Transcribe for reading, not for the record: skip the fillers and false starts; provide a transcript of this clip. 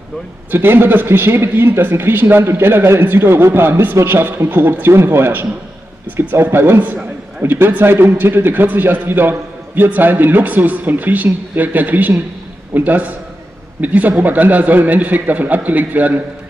Zudem wird das Klischee bedient, dass in Griechenland und generell in Südeuropa Misswirtschaft und Korruption vorherrschen. Das gibt's auch bei uns. Und die Bild-Zeitung titelte kürzlich erst wieder: Wir zahlen den Luxus von Griechen, der Griechen. Und das mit dieser Propaganda soll im Endeffekt davon abgelenkt werden,